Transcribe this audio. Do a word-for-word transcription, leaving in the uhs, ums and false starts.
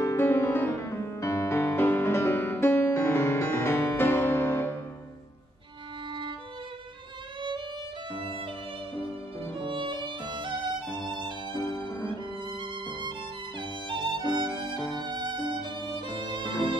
(no speech)